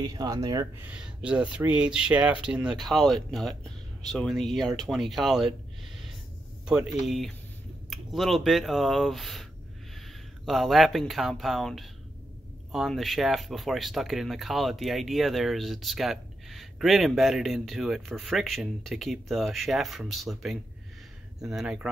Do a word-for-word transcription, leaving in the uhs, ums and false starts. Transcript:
On there, there's a three eighths shaft in the collet nut, so in the E R twenty collet, put a little bit of uh, lapping compound on the shaft before I stuck it in the collet. The idea there is it's got grit embedded into it for friction to keep the shaft from slipping, and then I